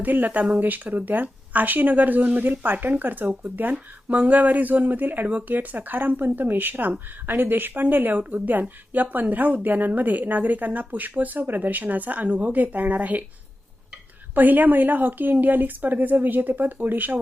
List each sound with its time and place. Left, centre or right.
0.0 s speech: right
14.3 s speech: right